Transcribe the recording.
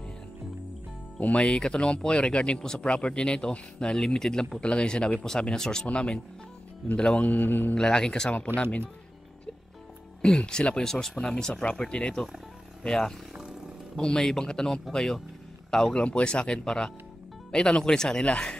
Ayan. Kung may katanungan po kayo regarding po sa property na ito, na limited lang po talaga yung sinabi po sa amin ng source po namin. Yung dalawang lalaking kasama po namin, sila po yung source po namin sa property na ito. Kaya kung may ibang katanungan po kayo, tawag lang po kayo sa akin para maitanong ko rin sa kanila.